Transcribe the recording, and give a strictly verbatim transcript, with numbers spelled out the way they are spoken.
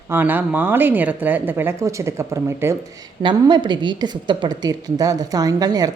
ஆனால் மாலை நேரத்தில் இந்த விளக்கு வச்சதுக்கப்புறமேட்டு நம்ம இப்படி வீட்டை சுத்தப்படுத்திட்டு இருந்தால் அந்த சாயங்கால நேரத்தில்.